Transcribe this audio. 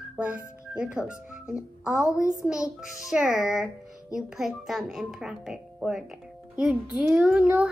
with your toast. And always make sure you put them in proper order. You do know.